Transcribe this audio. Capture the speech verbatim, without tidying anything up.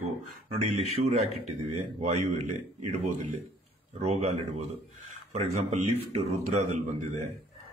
ನೋಡಿ, ಇಲ್ಲಿ shoe rack ಇಟ್ಟಿದ್ದೀವಿ, ವಾಯುವಲ್ಲಿ ಇಡ್ಬೋದು, ಇಲ್ಲಿ ರೋಗ ಅಲ್ಲಿ ಇಡ್ಬೋದು. For example lift ರುದ್ರದಲ್ಲಿ ಬಂದಿದೆ.